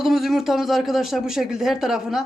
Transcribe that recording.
Yumurtamız arkadaşlar bu şekilde her tarafına.